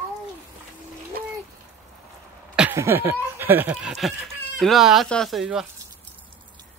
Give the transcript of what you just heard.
일로와, 알았어, 알았어, 이리와.